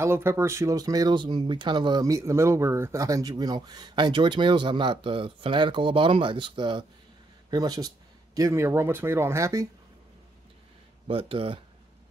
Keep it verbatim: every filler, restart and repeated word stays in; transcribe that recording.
I love peppers. She loves tomatoes, and we kind of uh, meet in the middle where I enjoy, you know, I enjoy tomatoes. I'm not uh, fanatical about them. I just uh, pretty much just give me a Roma tomato, I'm happy. But uh,